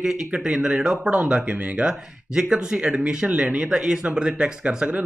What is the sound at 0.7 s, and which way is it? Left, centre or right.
Speech, centre.